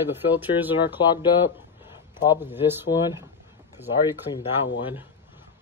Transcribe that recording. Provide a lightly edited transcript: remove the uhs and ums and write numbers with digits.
The filters are clogged up. Probably this one, because I already cleaned that one.